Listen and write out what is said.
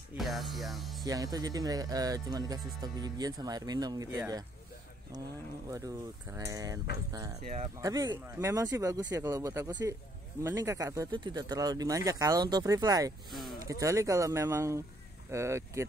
Iya, siang. Siang itu jadi mereka cuma dikasih stok biji-bijian sama air minum gitu aja. Oh, waduh, keren Pak Ustadz. Siap, tapi memang sih bagus ya, kalau buat aku sih mending kakak tua itu tidak terlalu dimanja kalau untuk free fly. Kecuali kalau memang kita